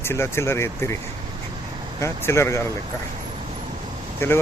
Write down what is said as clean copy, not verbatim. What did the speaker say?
చిల్లర చిల్లర ఎత్తిరి, చిల్లర గాల లెక్క. తెలుగు.